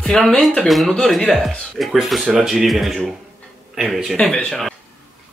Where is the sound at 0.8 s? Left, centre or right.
Centre.